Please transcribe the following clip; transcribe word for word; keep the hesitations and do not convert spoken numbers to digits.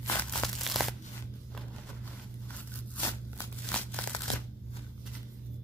(no speech)